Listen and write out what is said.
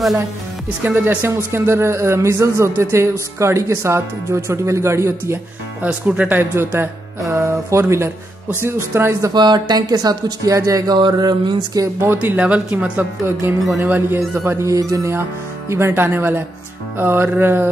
वाला है। इसके अंदर जैसे हम उसके अंदर मिजल्स होते थे उस गाड़ी के साथ, जो छोटी वाली गाड़ी होती है स्कूटर टाइप जो होता है फोर व्हीलर, उस तरह इस दफ़ा टैंक के साथ कुछ किया जाएगा। और मीन्स के बहुत ही लेवल की मतलब गेमिंग होने वाली है इस दफ़ा, ये जो नया इवेंट आने वाला है। और।